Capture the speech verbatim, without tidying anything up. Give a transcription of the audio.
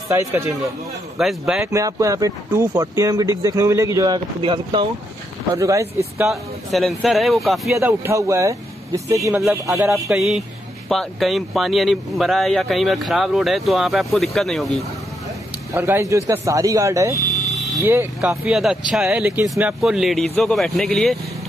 Size का change है। Guys back में आपको यहाँ पे to forty M M की डिस्क देखने को मिलेगी, जो आपको दिखा सकता हूँ। और जो गाइस इसका साइलेंसर है वो काफ़ी ज़्यादा उठा हुआ है, जिससे कि मतलब अगर आप कहीं पा, कहीं पानी यानी भरा है या कहीं पर ख़राब रोड है तो वहाँ पे आपको दिक्कत नहीं होगी। और गाइस जो इसका सारी गार्ड है ये काफ़ी ज़्यादा अच्छा है, लेकिन इसमें आपको लेडीज़ों को बैठने के लिए।